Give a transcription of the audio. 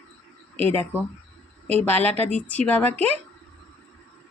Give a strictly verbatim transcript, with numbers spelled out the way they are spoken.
এই দেখো, এই বালাটা দিচ্ছি বাবাকে।